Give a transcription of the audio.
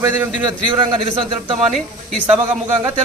మేము దీని మీద తీవ్రంగా నిరసన తెలుపుతామని ఈ సభ ముఖంగా.